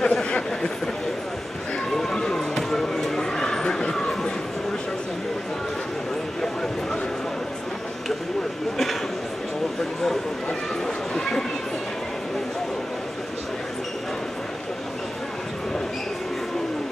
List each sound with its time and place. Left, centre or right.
0.0 s a sound: centre
2.0 s basketball bounce: centre
11.1 s chatter: centre